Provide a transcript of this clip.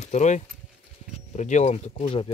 Второй. Проделаем такую же операцию.